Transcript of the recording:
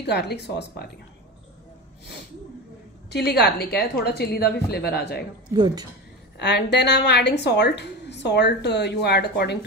Garlic sauce پا رہی ہاں۔ چلی گارلک ہے، تھوڑا چلی دا وی فلیور آ جائے گا۔ Good۔ And then I'm adding salt. Salt you add according.